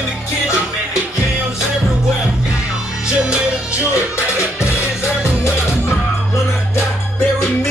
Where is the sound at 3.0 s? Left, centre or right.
Centre.